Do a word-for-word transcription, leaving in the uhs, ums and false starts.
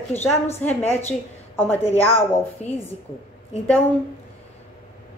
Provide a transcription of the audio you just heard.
Que já nos remete ao material, ao físico. Então,